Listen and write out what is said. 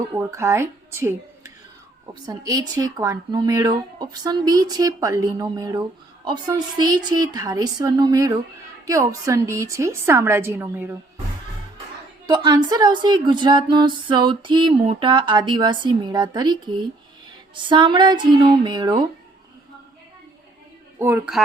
ઓળખાય છે? Option A છે ક્વાંટનો મેળો, ઓપ્શન બી છે પલ્લીનો મેળો, ઓપ્શન સી છે ધારેશ્વરનો મેળો કે ઓપ્શન ડી છે શામળાજીનો મેળો. તો આન્સર આવશે ગુજરાતનો સૌથી મોટા આદિવાસી મેળા તરીકે શામળાજીનો મેળો ઓળખાય.